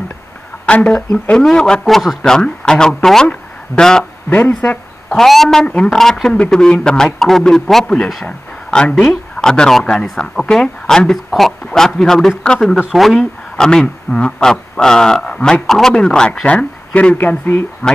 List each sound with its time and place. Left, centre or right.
0.7 s speech: centre
1.4 s speech: centre
4.3 s speech: left
5.1 s speech: centre
8.6 s speech: centre